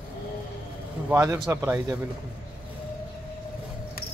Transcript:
वाजिब सा प्राइस है बिल्कुल।